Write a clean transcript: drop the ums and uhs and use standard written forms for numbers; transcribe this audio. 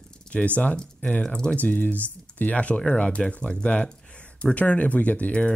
JSON, and I'm going to use the actual error object like that. Return if we get the error.